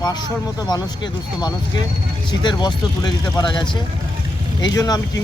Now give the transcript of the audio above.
500-র মতো মানুষকে, দুস্থ মানুষকে শীতের বস্ত্র তুলে দিতে পারা গেছে। এই জন্য আমি।